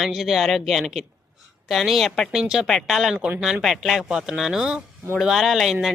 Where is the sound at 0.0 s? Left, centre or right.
Centre.